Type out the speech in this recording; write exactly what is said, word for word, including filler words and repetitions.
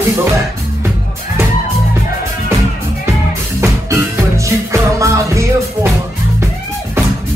People back. What you come out here for?